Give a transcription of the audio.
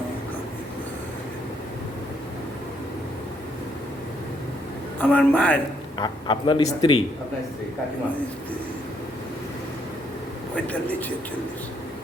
আমার মায়ের। আপনার স্ত্রী। আপনার স্ত্রী কাকিমা। 45-46।